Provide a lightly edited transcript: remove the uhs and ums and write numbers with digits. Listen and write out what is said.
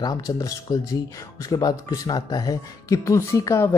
रामचंद्र शुक्ल जी। उसके बाद क्वेश्चन आता है कि तुलसी का।